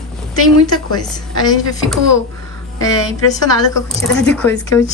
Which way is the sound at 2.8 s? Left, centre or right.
Centre.